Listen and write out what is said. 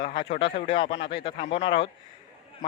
हा छोटासा व्हिडिओ आपण आता इथं थांबवणार आहोत.